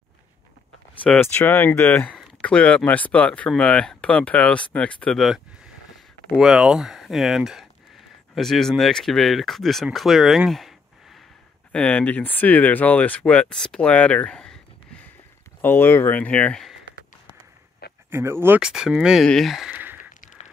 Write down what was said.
So I was trying to clear up my spot for my pump house next to the well, and I was using the excavator to do some clearing, and you can see there's all this wet splatter all over in here. And it looks to me